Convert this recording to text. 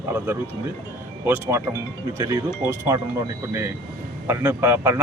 అలా జరుగుతుంది. Post mortem మీకు తెలియదు. పోస్ట్ మార్టంలోని కొన్ని పరిణామాలు.